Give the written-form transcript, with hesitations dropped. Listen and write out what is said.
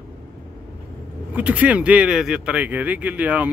قلت لك فين دايرة هذه الطريق هذه؟ قال لي ها.